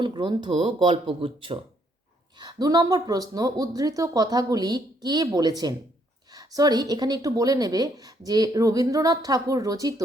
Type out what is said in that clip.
গ্রন্থ গল্পগুচ্ছ। 2 নম্বর প্রশ্ন, উদ্ধৃত কথাগুলি কে বলেছেন? সরি, এখানে একটু বলে নেবে যে রবীন্দ্রনাথ ঠাকুর রচিত।